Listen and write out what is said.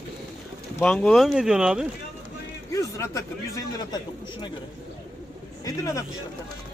Bangolar ne diyorsun abi? 100 lira takım, 150 lira takım kuşuna göre. Edirne'den kuşlar.